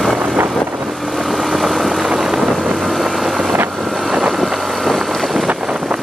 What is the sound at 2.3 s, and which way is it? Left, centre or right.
Vehicle, centre.